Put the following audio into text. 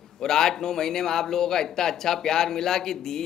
और 8-9 महीने में आप लोगों का इतना अच्छा प्यार मिला कि दी।